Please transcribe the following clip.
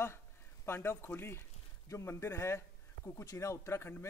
पांडव खोली जो मंदिर है कुकुचीना उत्तराखंड में।